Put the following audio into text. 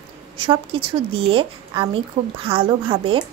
সব কিছু দিয়ে আমি খুব ভালোভাবে।